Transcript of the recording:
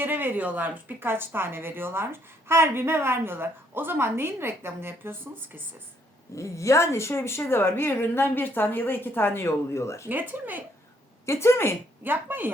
Yere veriyorlarmış. Birkaç tane veriyorlarmış. Her BİM'e vermiyorlar. O zaman neyin reklamını yapıyorsunuz ki siz? Yani şöyle bir şey de var. Bir üründen bir tane ya da iki tane yolluyorlar. Getirmeyin. Getirmeyin. Yapmayın.